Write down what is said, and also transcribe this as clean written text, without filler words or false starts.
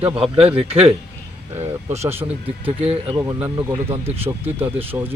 এটা ভাবনায় রেখে প্রশাসনিক দিক থেকে এবং অন্যান্য গণতান্ত্রিক শক্তি তাদের সহযোগিতা।